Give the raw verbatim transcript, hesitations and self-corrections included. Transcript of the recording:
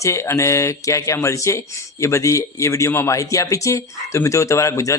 છે અને ક્યાં ક્યાં મળશે એ બધી એ વિડીયોમાં માહિતી આપી છે. તો મિત્રો, તમારા ગુજરાત.